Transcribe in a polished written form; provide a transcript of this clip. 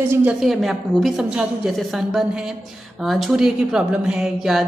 ageing जैसे मैं आपको वो भी समझा दूं, जैसे सनबर्न है, झुर्रियों की प्रॉब्लम है, या